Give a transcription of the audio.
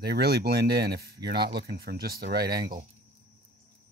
They really blend in if you're not looking from just the right angle.